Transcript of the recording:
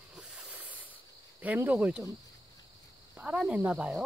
뱀독을 좀 빨아냈나 봐요.